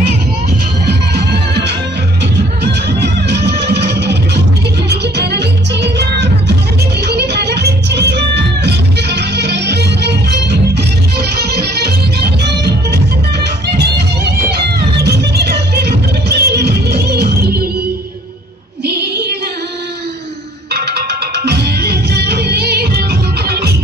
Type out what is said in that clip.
వేళ.